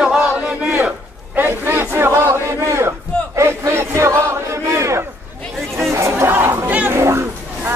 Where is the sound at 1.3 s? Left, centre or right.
Right.